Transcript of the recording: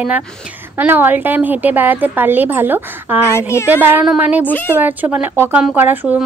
না, মানে all time হেঁটে বেড়াতে পারলেই ভালো। আর হেঁটে বেড়ানো মানে বুঝতে পারছো, মানে অকাম করা শুধু।